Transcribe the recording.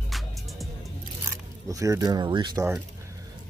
Was here during a restart.